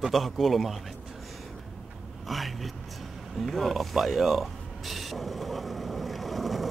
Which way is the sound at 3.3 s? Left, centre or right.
Centre.